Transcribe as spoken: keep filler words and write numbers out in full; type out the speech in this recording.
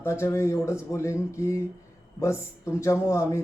आताच्या वेळी एवढंच बोलेन की बस तुमच्यामुळं आम्ही.